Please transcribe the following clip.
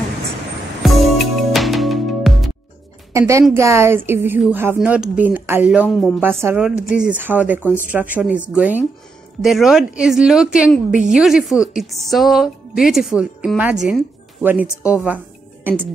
And then guys, if you have not been along Mombasa Road, this is how the construction is going. The road is looking beautiful. It's so beautiful. Imagine when it's over and